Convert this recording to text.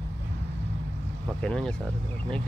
مکینو سارا نہیں۔